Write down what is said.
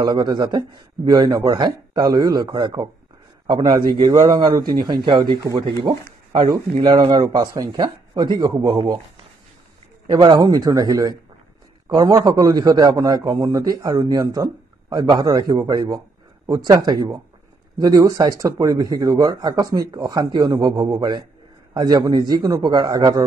লগতে যাতে ব্যয় নবঢ়ায় তালৈও লক্ষ্য ৰাখক। আপোনাৰ আজি গেৰুৱা ৰং আৰু 3 সংখ্যা অধিক শুভ থাকিব আৰু নীলা ৰং আৰু 5 সংখ্যা অধিক অশুভ হ'ব। এবাৰ আহোঁ মিথুন ৰাশিলৈ। কৰ্মৰ সকলো দিশতে আপোনাৰ কৰ্মোন্নতি আৰু নিয়ন্ত্ৰণ অব্যাহত ৰাখিব পাৰিব। উৎসাহ থাকিব যদিও স্বাস্থ্যত পৰিৱেশিক ৰোগৰ আকস্মিক অশান্তি অনুভৱ হ'ব পাৰে। আজি আপুনি যিকোনো প্ৰকাৰ আঘাতৰ।